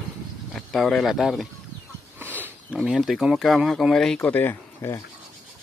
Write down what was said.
A esta hora de la tarde. No, mi gente, ¿y cómo es que vamos a comer jicotea? Vea.